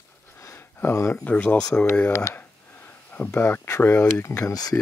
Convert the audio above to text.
Oh, there's also a back trail. You can kind of see